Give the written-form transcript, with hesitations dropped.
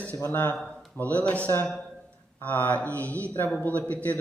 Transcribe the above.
Вона молилася, і їй треба було піти.